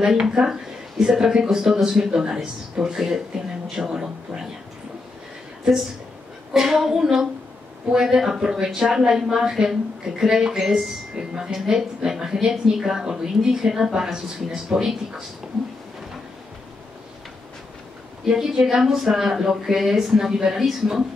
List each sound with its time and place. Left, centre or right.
0.2 s a woman's voice: centre
6.5 s a woman's voice: centre
18.2 s a woman's voice: centre